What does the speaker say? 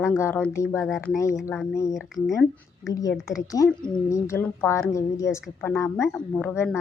அலங்காரம், தீபாதாரணை எல்லாமே இருக்குங்க. வீடியோ எடுத்திருக்கேன், நீங்களும் பாருங்கள். வீடியோ ஸ்கிப் பண்ணாமல். முருகன்.